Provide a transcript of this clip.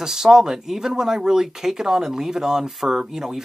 A solvent, even when I really cake it on and leave it on for, you know, even